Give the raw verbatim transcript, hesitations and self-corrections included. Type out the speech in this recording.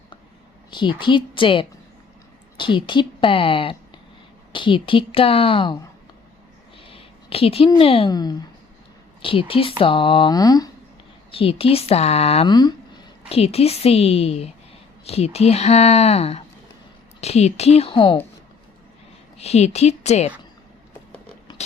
ขีดที่เจ็ด ขีดที่แปด ขีดที่เก้า ขีดที่หนึ่ง ขีดที่สอง ขีดที่สาม ขีดที่สี่ ขีดที่ห้า ขีดที่หก ขีดที่เจ็ด